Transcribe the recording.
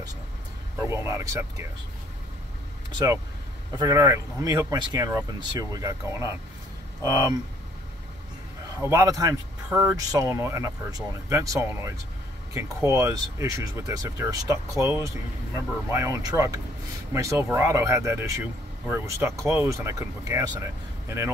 In it, or will not accept gas. So I figured, all right, let me hook my scanner up and see what we got going on. A lot of times purge solenoid, not purge solenoid, vent solenoids can cause issues with this if they're stuck closed. You remember my own truck, my Silverado had that issue where it was stuck closed and I couldn't put gas in it, and then